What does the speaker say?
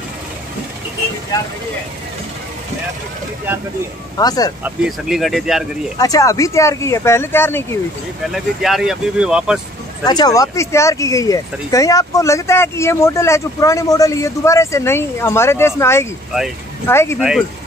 हाँ सर, अभी सगली गाड़ी तैयार करी है। अच्छा, अभी तैयार की है, पहले तैयार नहीं की हुई थी? पहले भी तैयार ही, अभी भी वापस। अच्छा, वापस तैयार की गई है। कहीं आपको लगता है कि ये मॉडल है जो पुरानी मॉडल है, ये दोबारा से नहीं हमारे देश में आएगी? आएगी बिल्कुल।